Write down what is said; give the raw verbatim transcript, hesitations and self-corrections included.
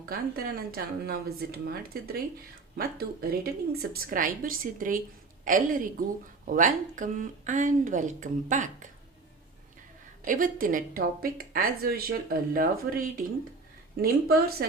ಮುಖಾಂತರ ನನ್ನ ಚಾನಲ್ನ ವಿಸಿಟ್ ಮಾಡ್ತಿದ್ರೆ ಮತ್ತು ರಿಟರ್ನಿಂಗ್ ಸಬ್ಸ್ಕ್ರೈಬರ್ಸ್ ಇದ್ದರೆ ಎಲ್ಲರಿಗೂ welcome and welcome back. ಇವತ್ತಿನ topic, as usual, a love reading. ನಿಮ್ಮ ಪರ್ಸನ್.